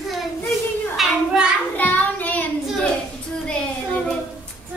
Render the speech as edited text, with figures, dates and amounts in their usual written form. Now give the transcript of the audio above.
And run round to the.